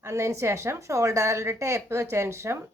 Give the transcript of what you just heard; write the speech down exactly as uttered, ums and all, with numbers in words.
എന്നതിന് ശേഷം ഷോൾഡറിൽ ടേപ്പ് വെച്ചതിന് ശേഷം.